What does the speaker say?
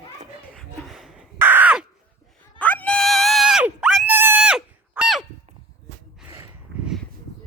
Anne! Anne!